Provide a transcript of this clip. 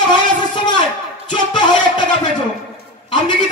ভাইরাসের সময় 14,000 টাকা পেত। আপনি কি?